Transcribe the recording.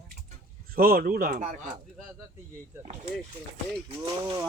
Short উড়াম। ও।